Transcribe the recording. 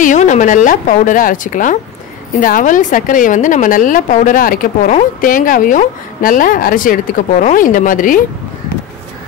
இதையும் நம்ம நல்லா பவுடராக அரைச்சிக்கலாம். இந்த அவல் சர்க்கரையை வந்து நம்ம நல்லா பவுடராக அரைக்க போகிறோம். தேங்காவையும் நல்லா அரைச்சி எடுத்துக்க போகிறோம் இந்த மாதிரி.